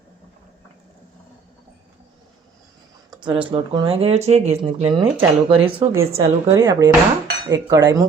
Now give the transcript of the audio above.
સરસ લોટ કૂણવાઈ ગયો છે. ગેસની ફ્લેમને ચાલુ કરીશું. ગેસ ચાલુ કરી આપણે એમાં એક કઢાઈ.